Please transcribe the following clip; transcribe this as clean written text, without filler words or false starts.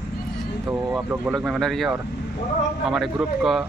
तो आप लोग ब्लॉग में बने रहिए और हमारे ग्रुप का।